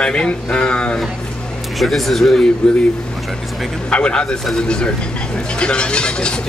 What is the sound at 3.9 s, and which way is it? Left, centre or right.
Speech, left.